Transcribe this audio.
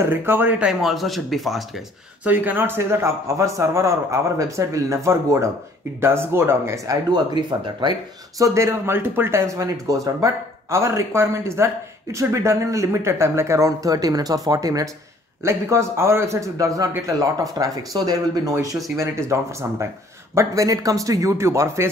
Recovery time also should be fast, guys. So you cannot say that our server or our website will never go down. It does go down, guys. I do agree for that, right? So there are multiple times when it goes down, but our requirement is that it should be done in a limited time, like around 30 minutes or 40 minutes. Like, because our website does not get a lot of traffic, so there will be no issues even it is down for some time. But when it comes to YouTube or Facebook,